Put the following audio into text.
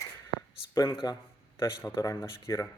Спинка теж натуральна шкіра.